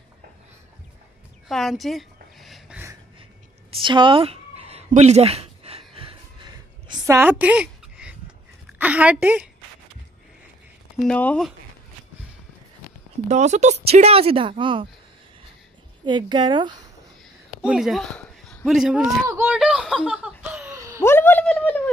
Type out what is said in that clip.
5, 6, ବୁଲିଯା, 7, 8, 9, 10। ତୁ ଛିଡ଼ା ସିଧା। ହଁ, 11, ବୁଲିଯା, ବୁଲିଯା, ବୁଲିଯା। ଗୋଡ଼। ବୋଲ ବୋଲ ବୋଲ ବୋଲ।